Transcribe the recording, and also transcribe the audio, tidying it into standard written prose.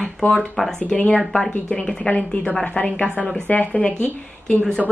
Sport, para si quieren ir al parque y quieren que esté calentito, para estar en casa, lo que sea, este de aquí, que incluso